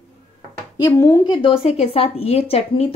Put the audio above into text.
ये मूंग के डोसे के साथ ये चटनी।